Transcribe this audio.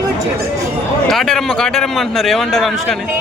కాటేరమ్మ కాటేరమ్మ అంటున్నారు, ఏమంటారు అనుష్కని?